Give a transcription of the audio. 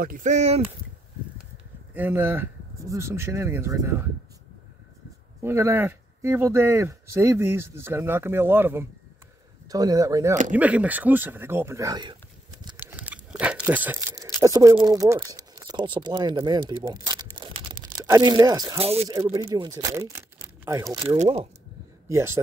Lucky fan. And we'll do some shenanigans right now. Look at that. Evil Dave. Save these. There's not going to be a lot of them. I'm telling you that right now. You make them exclusive and they go up in value. That's the way the world works. It's called supply and demand, people. I didn't even ask, how is everybody doing today? I hope you're well. Yes,